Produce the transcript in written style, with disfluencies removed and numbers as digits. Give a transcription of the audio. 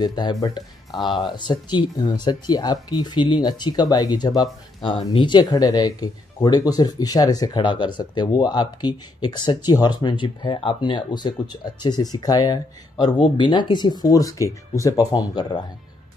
देता है। बट सच्ची सच्ची आपकी फीलिंग अच्छी कब आएगी? जब आप नीचे खड़े रह के घोड़े को सिर्फ इशारे से खड़ा कर सकते हैं। वो आपकी एक सच्ची हॉर्समैनशिप है, आपने उसे कुछ अच्छे से सिखाया है और वो बिना किसी फोर्स के उसे परफॉर्म कर रहा है।